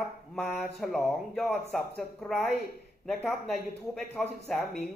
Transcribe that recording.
มาฉลองยอด Subscribe นะครับใน YouTube Account สินแสหมิง